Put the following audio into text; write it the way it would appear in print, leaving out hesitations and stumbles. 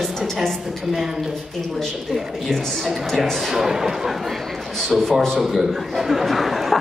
Just to test the command of English of the audience. Yes, yes. So far, so good.